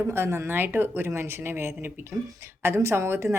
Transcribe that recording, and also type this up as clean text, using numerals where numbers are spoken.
അത് നന്നായിട്ട് ഒരു മനുഷ്യനെ വേദനിപ്പിക്കും. അതും സമൂഹത്തിൽ.